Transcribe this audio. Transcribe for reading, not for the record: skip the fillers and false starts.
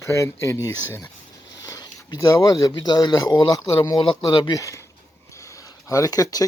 Köpeğin en iyi seni. Bir daha var ya, bir daha öyle oğlaklara moğlaklara bir hareket çek.